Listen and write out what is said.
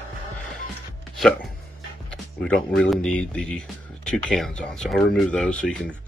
So we don't really need the two cannons on, so I'll remove those so you can